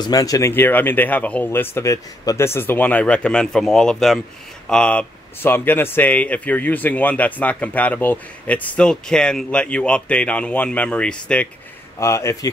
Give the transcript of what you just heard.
Mentioning here, I mean, they have a whole list of it, but this is the one I recommend from all of them. So I'm going to say if you're using one that's not compatible, it still can let you update on one memory stick. If you